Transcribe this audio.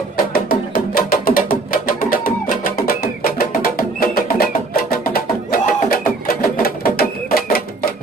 (no speech)